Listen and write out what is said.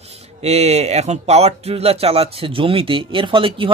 এখন power tiller চালাচ্ছে জমিতে। এর ফলে কি হয়?